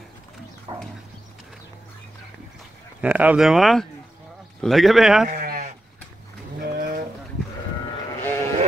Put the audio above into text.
Ja, Abdullah. Lekker ben.